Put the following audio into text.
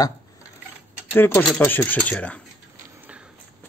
Tylko że to się przeciera.